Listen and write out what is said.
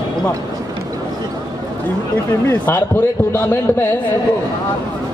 और पूरे टूर्नामेंट में।